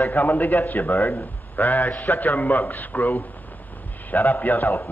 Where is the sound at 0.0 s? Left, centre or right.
Left.